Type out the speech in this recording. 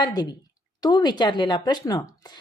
देवी, तू विचारलेला प्रश्न.